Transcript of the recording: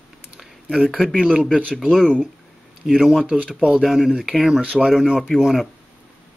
Now there could be little bits of glue. You don't want those to fall down into the camera, so I don't know if you want to